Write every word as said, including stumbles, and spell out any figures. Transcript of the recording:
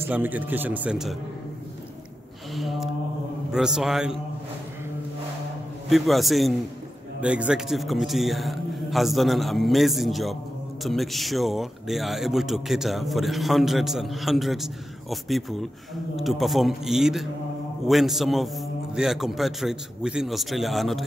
Islamic Education Center. Brother Sohail, people are saying the executive committee has done an amazing job to make sure they are able to cater for the hundreds and hundreds of people to perform Eid when some of their compatriots within Australia are not.